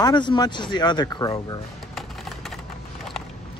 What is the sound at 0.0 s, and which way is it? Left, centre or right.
Speech, centre.